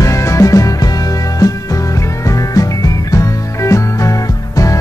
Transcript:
(no speech)